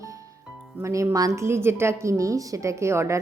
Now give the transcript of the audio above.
মানে মান্থলি যেটা কিনি সেটাকে অর্ডার।